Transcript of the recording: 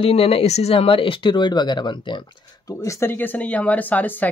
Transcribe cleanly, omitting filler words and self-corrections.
है ना, इसी से हमारे स्टेरॉइड वगैरह बनते हैं। तो इस तरीके से ना ये हमारे सारे।